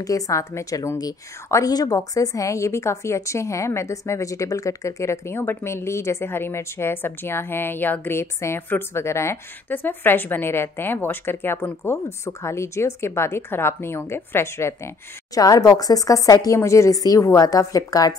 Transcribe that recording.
के साथ मैं चलूँगी। और ये जो बॉक्सेस हैं ये भी काफ़ी अच्छे हैं। मैं तो इसमें वेजिटेबल कट करके रख रही हूँ, बट मेनली जैसे हरी मिर्च है, सब्जियाँ हैं या ग्रेप्स हैं, फ्रूट्स वगैरह हैं, तो इसमें फ्रेश बने रहते हैं। वॉश करके आप उनको सुखा लीजिए, उसके बाद ये ख़राब नहीं होंगे, फ्रेश रहते हैं। 4 बॉक्सेस का सेट ये मुझे रिसीव हुआ था फ्लिपकार्ट।